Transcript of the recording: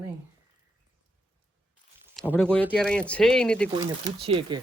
નહીં, આપણે કોઈ અત્યારે અહીંયા છે નથી કોઈને પૂછીએ કે.